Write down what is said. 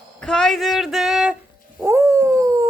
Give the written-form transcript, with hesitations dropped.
Kaydırdı. Oo.